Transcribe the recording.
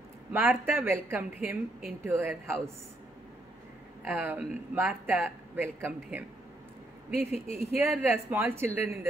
Martha welcomed him into her house. Martha welcomed him. We hear small children in the